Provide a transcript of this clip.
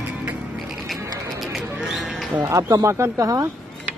आपका मकान कहाँ?